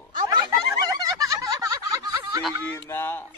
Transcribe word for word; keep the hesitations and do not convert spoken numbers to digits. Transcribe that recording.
Sige na.